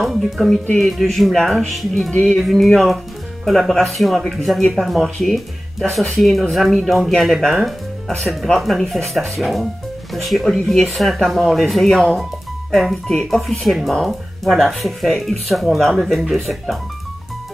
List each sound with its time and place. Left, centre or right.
0.0 s speech: centre
2.1 s speech: left
2.4 s speech: centre
10.6 s speech: centre
10.9 s speech: centre